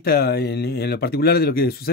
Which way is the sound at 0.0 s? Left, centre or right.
Left.